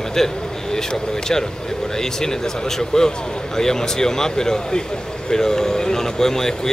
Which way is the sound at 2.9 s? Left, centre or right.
Left.